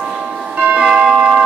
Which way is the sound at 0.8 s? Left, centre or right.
Centre.